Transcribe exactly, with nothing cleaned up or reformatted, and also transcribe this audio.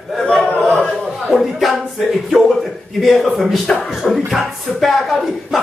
Un die ganze Idiote, die wäre für mich dappisch, und die Katzeberger, die macht